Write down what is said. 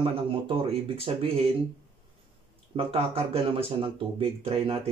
Ang motor. Ibig sabihin, magkakarga naman siya ng tubig. Try natin.